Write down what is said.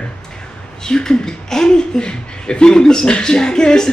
You can be anything. If you can be some jackass.